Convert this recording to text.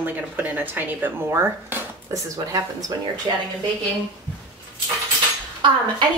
Only gonna put in a tiny bit more. This is what happens when you're chatting and baking.